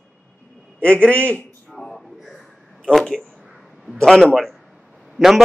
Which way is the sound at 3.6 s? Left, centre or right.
Centre.